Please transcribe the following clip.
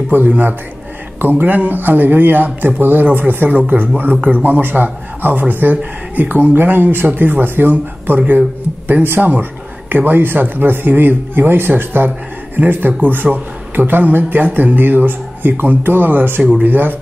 De UNATE. Con gran alegría de poder ofrecer lo que os vamos a ofrecer y con gran satisfacción porque pensamos que vais a recibir y vais a estar en este curso totalmente atendidos y con toda la seguridad.